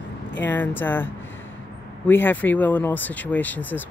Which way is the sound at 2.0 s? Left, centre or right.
Centre.